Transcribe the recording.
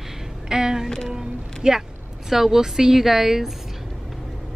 And yeah, so we'll see you guys.